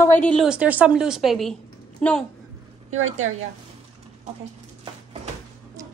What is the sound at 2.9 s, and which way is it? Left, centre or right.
Speech, right.